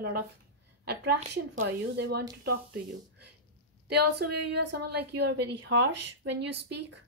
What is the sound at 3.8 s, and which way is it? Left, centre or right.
A woman's voice, right.